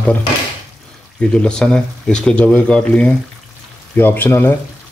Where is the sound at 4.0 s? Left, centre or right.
Left.